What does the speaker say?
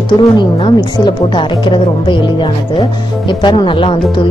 துருவுனீங்கன்னா மிக்சியில் போட்டு அரைக்கிறது ரொம்ப எளிதானது. இப்போ நல்லா வந்து துருவி.